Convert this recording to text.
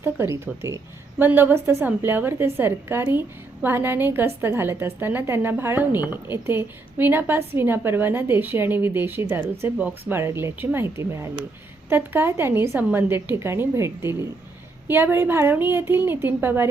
करीत होते. बंदोबस्त संपल्यावर ते सरकारी वाहनाने गस्त घालत असताना त्यांना भाळवणी येथे विनापास विनापरवाना देशी आणि विदेशी दारूचे बॉक्स बाळगल्याची माहिती मिळाली. तत्काळ त्यांनी संबंधित ठिकाणी भेट दिली. यावेळी भाळवणी येथील नितीन पवार.